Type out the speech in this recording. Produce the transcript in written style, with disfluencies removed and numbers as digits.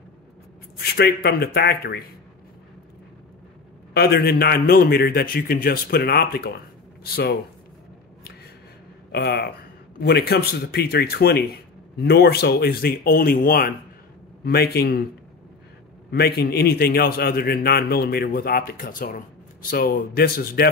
straight from the factory, other than 9mm, that you can just put an optic on. So when it comes to the P320, Norsso is the only one making anything else other than 9mm with optic cuts on them. So this is